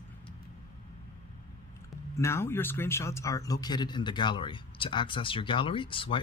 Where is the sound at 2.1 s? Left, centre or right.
Centre.